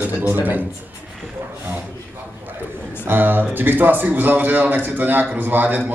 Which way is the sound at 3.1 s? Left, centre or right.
Right.